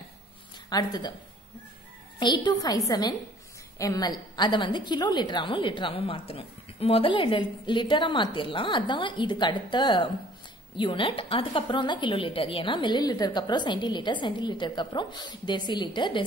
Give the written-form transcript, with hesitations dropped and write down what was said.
அடுத்தது 8257 ml, அதை வந்து கிலோ லிட்டராகவும் லிட்டராகவும் மாற்றணும். முதல்ல லிட்டரா மாத்திரலாம், அதான் இதுக்கு அடுத்த யூனிட். அதுக்கப்புறம் தான் கிலோ லிட்டர். ஏன்னா மில்லி லிட்டருக்கு அப்புறம் சென்டிலிட்டர், சென்டிலிட்டருக்கு அப்புறம் டெசிலிட்டர்.